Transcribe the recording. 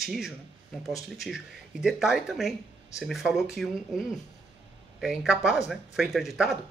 Litígio, né? Não posso ter litígio. E detalhe também, você me falou que um é incapaz, né? Foi interditado?